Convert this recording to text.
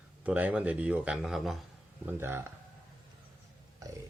ตัวใดมันจะดีกว่ากันนะครับเนาะมันจะ ไอ